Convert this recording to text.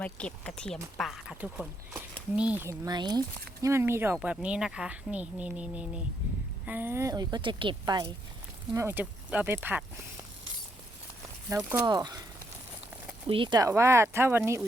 มาเก็บกระเทียมป่าค่ะทุกคน นี่เห็นไหม นี่มันมีดอกแบบนี้นะคะ นี่นี่นี่นี่นี่ เอออุ๋ยก็จะเก็บไป แม่อุ๋ยจะเอาไปผัด แล้วก็ อุ๋ยกะว่าถ้าวันนี้อุ๋ย